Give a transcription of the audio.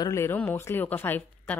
లేరు. మోస్ట్లీ ఒక 5 తర్వాత.